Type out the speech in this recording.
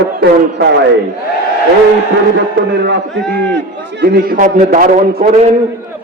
পরিবর্তন চায়। এই পরিবর্তনের রাজনীতি যিনি স্বপ্নে ধারণ করেন।